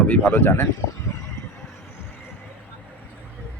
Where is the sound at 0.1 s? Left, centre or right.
Left.